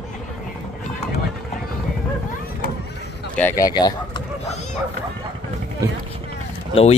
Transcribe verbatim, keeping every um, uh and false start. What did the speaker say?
Kìa kìa kìa. Nuôi.